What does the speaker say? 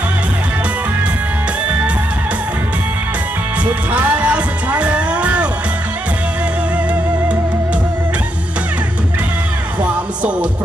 สุดท้ายแล้วสุดท้ายแล้ว ความโสด